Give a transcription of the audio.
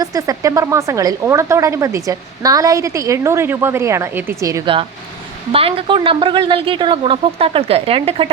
August, September മാസങ്ങളിൽ ഓണത്തോടനുബന്ധിച്ച് 4800 രൂപ വരെയാണ് എത്തിച്ചേരുക. ബാങ്ക് അക്കൗണ്ട് നമ്പറുകൾ നൽകിയിട്ടുള്ള ഗുണഭോക്താക്കൾക്ക് രണ്ട് ഘട്ട.